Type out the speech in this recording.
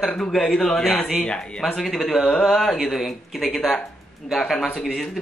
Terduga gitu loh, ngerti nggak sih? Iya. Masuknya tiba-tiba gitu, yang kita nggak akan masuk di situ.